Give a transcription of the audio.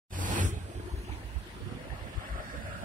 (no speech)